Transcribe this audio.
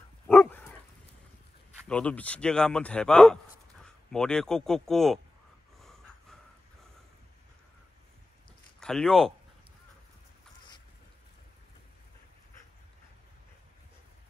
너도 미친 개가 한번 대봐. 머리에 꼭 꽂고 달려.